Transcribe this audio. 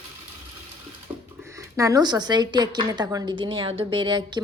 ನಾನು ಸೊಸೈಟಿ ಅಕ್ಕಿನೇ ತಗೊಂಡಿದ್ದೀನಿ, ಯಾವುದು ಬೇರೆ ಅಕ್ಕಿ.